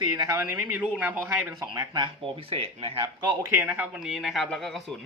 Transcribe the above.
นะครับอันนี้ไม่มีลูกนะเพราะให้เป็น2แม็กนะโปรพิเศษนะครับก็โอเคนะครับวันนี้นะครับแล้วก็กระสุน